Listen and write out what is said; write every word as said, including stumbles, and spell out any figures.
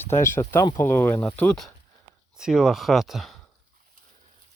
Та ще там половина, тут ціла хата.